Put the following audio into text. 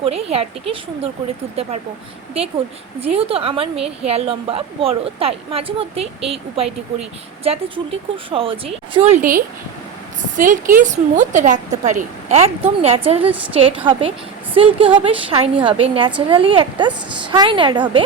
করে হেয়ারটিকে সুন্দর করে তুলতে পারবো। দেখুন, যেহেতু আমার মেয়ের হেয়ার লম্বা বড়, তাই মাঝে মধ্যেই এই উপায়টি করি যাতে চুলটি খুব সহজেই চুলটি সিল্কি স্মুথ রাখতে পারি। একদম ন্যাচারাল স্ট্রেট হবে, সিল্কি হবে, শাইনি হবে, ন্যাচারালি একটা শাইনার হবে।